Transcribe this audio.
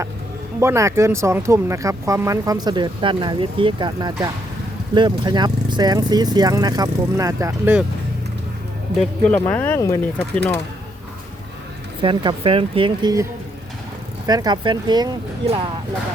บ่น่าเกิน2 ทุ่มนะครับ ความมันความเสด็จด้านหน้าเวทีก็น่าจะ เริ่มขยับแสงสีเสียงนะครับ ผมน่าจะเลิก เด็กอยู่ละมั้งมื้อนี้ครับพี่น้อง แฟนกับแฟนเพลงที่ แฟนคลับแฟนเพลงอีหลาแล้วก็